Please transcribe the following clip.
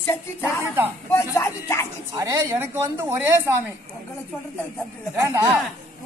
செத்துட்டான். சாமி தாங்கிச்சு. அரே எனக்கு வந்து ஒரே சாமி. உங்களை சொல்றது தப்பு இல்லை. ஏண்டா?